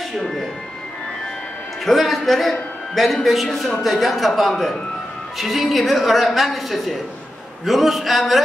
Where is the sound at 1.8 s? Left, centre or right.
Centre.